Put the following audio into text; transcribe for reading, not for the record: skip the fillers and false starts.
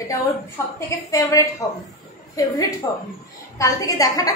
এটা ওর সব থেকে ফেভারিট হবি। কাল থেকে দেখাটা।